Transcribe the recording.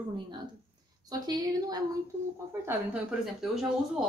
Nem nada. Só que ele não é muito confortável. Então, por exemplo, eu já uso.